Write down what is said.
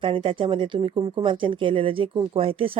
आणि त्याच्यामध्ये तुम्ही कुंकुमार्चन केलेलं जे कुंकू आहे ते.